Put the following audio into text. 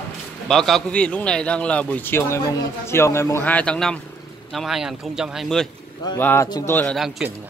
Báo cáo quý vị, lúc này đang là buổi chiều ngày mùng 2 tháng 5 năm 2020 và chúng tôi là đang chuyển.